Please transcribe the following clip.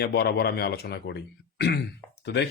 বরাবর আমি আলোচনা করি। তো দেখি।